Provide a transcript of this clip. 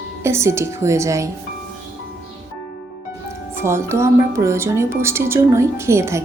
Acidic হয়ে যায়। ফল তো আমরা প্রয়োজনীয় পুষ্টির জন্যই খেয়ে থাকি।